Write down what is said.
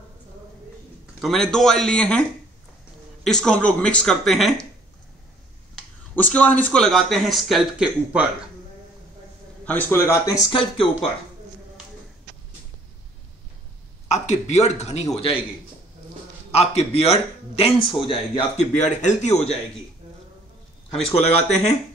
तो मैंने दो ऑयल लिए हैं, इसको हम लोग मिक्स करते हैं। उसके बाद हम इसको लगाते हैं स्कैल्प के ऊपर, हम इसको लगाते हैं स्कैल्प के ऊपर। आपकी बियर्ड घनी हो जाएगी, आपकी बियर्ड डेंस हो जाएगी, आपकी बियर्ड हेल्थी हो जाएगी। हम इसको लगाते हैं।